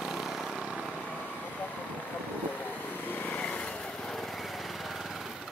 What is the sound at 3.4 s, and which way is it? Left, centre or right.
Vehicle, left.